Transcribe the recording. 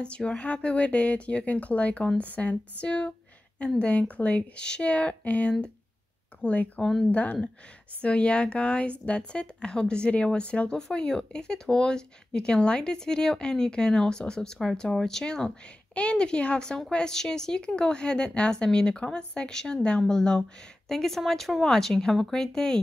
Once you are happy with it, you can click on send to and then click share and click on done. So yeah guys, that's it. I hope this video was helpful for you. If it was, you can like this video and you can also subscribe to our channel. And if you have some questions, you can go ahead and ask them in the comment section down below. Thank you so much for watching. Have a great day.